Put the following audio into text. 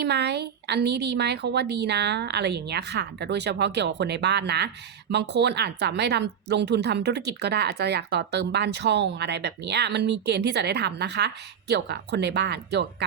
ไหมอันนี้ดีไหมเขาว่าดีนะ อะไรอย่างเงี้ยค่ะแต่โดยเฉพาะเกี่ยวกับคนในบ้านนะ บางคนอาจจะไม่ทำลงทุนทำธุรกิจก็ได้อาจจะอยากต่อเติมบ้านช่องอะไรแบบนี้มันมีเกณฑ์ที่จะได้ทำนะคะ เกี่ยวกับคนในบ้านเกี่ยวกับ